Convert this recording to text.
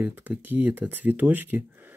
Какие-то цветочки.